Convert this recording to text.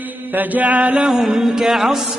فجعلهم كعصف.